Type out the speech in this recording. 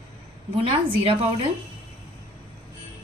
भुना ज़ीरा पाउडर।